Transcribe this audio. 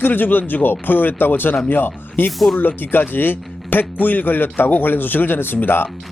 집어던지고 포효했다고 전하며 이 골을 넣기까지 109일 걸렸다고 관련 소식을 전했습니다.